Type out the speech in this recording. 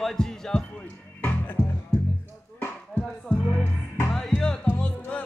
Pode ir, já foi. Era só dois. Aí, ó, tá mostrando.